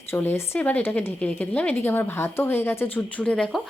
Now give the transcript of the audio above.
চলে এসছে। এবার এটাকে ঢেকে রেখে দিলাম। এদিকে আমার ভাতও হয়ে গেছে ঝুরঝুরে দেখো।